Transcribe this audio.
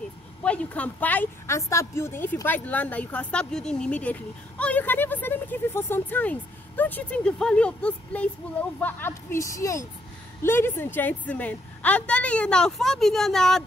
Where you can buy and start building. If you buy the land now, you can start building immediately. Or you can even say, let me keep it for some time. Don't you think the value of this place will over appreciate? Ladies and gentlemen, I'm telling you now, 4 million naira.